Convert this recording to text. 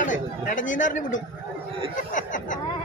ഇടഞ്ഞീന്നറിഞ്ഞു വിടും.